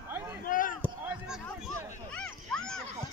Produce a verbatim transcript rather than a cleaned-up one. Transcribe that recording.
Ajde, ajde,